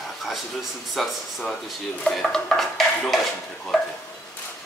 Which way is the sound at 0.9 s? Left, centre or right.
Centre.